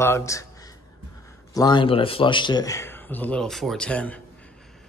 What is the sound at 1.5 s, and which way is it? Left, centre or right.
A man's voice, centre.